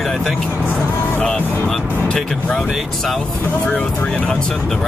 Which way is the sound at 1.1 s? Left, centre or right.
Centre.